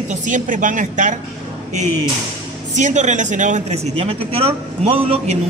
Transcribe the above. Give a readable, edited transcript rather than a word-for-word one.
Siempre van a estar siendo relacionados entre sí. Diámetro interior, módulo y el número.